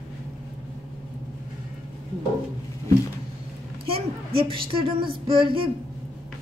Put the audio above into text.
Hem yapıştırdığımız bölge.